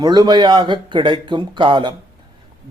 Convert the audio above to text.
முழுமையாக கிடைக்கும் காலம்.